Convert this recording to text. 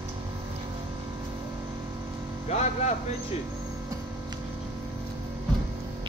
Գագ, լավ, մեջի։